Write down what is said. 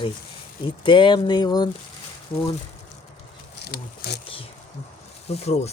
І темний вон, вон. От які. Ну просто.